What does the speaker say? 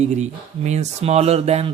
Degree means smaller than.